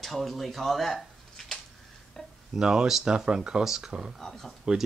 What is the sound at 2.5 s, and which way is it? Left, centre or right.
Speech, centre.